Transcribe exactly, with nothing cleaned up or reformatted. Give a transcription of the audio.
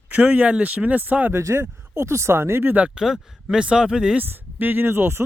Köy yerleşimine sadece otuz saniye bir dakika mesafedeyiz. Bilginiz olsun.